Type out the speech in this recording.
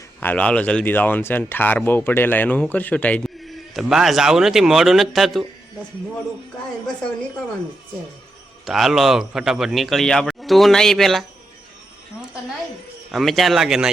હાલો હાલો, જલ્દી જવાનું છે ને, ઠાર બહુ પડેલા, એનું શું કરશું ટાઈટ? તો બા, જાવું નથી, મોડું નથી થતું? બસ મોડું કાંઈ, બસ હવે નીકળવાનું જ છે હવે. તો હાલો, ફટાફટ નીકળીએ આપણે. તું નહીં પેલા? હું તો નહીં. અમે 4 લાગે ના.